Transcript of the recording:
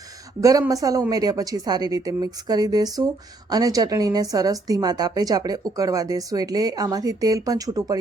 ગરમ મસાલો ઉમેર્યા પછી સારી રીતે મિક્સ કરી દઈશું અને ચટણીને સરસ ધીમા તાપે જ આપણે ઉકળવા દેશું, એટલે આમાંથી તેલ પણ છૂટું પડી.